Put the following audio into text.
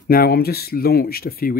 Now, I'm just launched a few